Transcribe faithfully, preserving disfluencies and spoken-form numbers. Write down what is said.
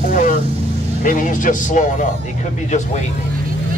Or maybe he's just slowing up. He could be just waiting.